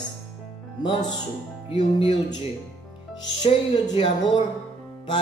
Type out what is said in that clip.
Manso e humilde, cheio de amor.